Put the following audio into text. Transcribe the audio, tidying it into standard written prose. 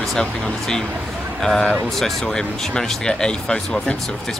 Was helping on the team, also saw him. She managed to get a photo of him sort of.